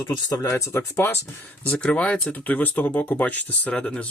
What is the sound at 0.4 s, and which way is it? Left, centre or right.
Speech, left.